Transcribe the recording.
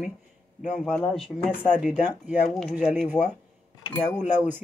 Donc voilà, je mets ça dedans. Yaourt, vous allez voir. Yaourt là aussi.